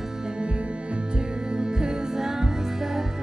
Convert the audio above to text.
Nothing you can do, 'cause I'm stuck.